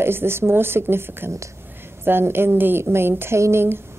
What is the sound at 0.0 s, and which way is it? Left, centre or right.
A woman's voice, right.